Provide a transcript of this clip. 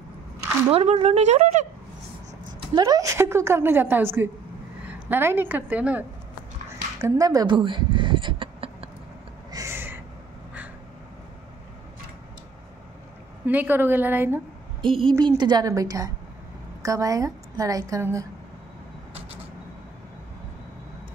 बार बार लड़ने जा रहे, लड़ाई क्यों करने जाता है उसके? लड़ाई नहीं करते हैं ना, गंदा बाबू है। नहीं करोगे लड़ाई ना? ये भी इंतजार में बैठा है, कब आएगा लड़ाई करूँगा।